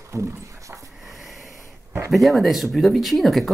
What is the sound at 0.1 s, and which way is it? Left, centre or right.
Speech, right.